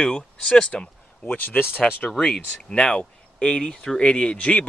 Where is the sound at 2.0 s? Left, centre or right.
Centre.